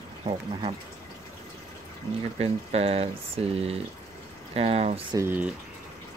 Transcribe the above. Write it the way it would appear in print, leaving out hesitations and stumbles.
6นะครับ นี่ก็เป็น8494